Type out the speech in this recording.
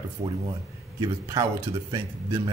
41, giveth power to the faint, them.